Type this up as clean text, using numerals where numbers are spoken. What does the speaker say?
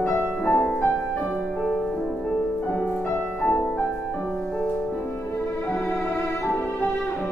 (no speech)